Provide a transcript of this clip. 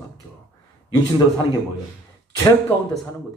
맡겨. 육신대로 사는 게 뭐예요? 죄 가운데 사는 거예요.